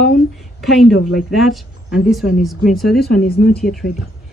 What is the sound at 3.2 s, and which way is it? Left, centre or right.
Speech, left.